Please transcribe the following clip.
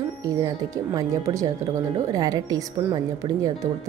ഇതിനകത്തേക്ക് മഞ്ഞൾപ്പൊടി ചേർത്ത് കൊടുക്കുന്നുണ്ട്. ഒരു അര ടീസ്പൂൺ മഞ്ഞൾപ്പൊടിയും ചേർത്ത് കൊടുത്തിട്ടുണ്ട്.